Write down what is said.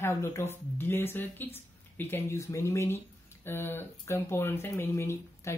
Have lot of delay circuits. We can use many, many components and many, many types.